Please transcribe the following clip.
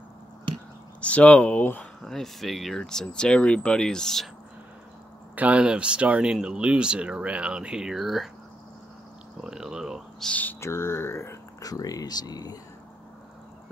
So, I figured since everybody's kind of starting to lose it around here, going a little stir crazy.